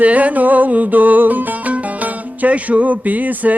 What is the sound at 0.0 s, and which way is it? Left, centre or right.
Music, right.